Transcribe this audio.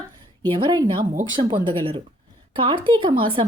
ఎవరైనా మోక్షం పొందగలరు. కార్తీక మాసం.